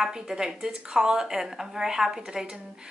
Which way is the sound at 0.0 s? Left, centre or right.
Centre.